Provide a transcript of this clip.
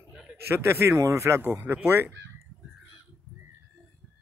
Yo te firmo, mi flaco. Después.